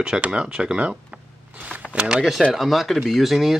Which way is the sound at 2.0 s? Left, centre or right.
Centre.